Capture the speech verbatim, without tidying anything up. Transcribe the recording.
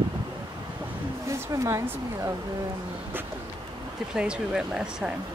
This reminds me of um, the place we were last time.